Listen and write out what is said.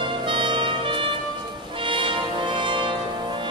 (no speech)